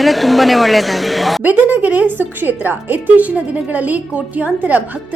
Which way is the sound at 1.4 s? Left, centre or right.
Right.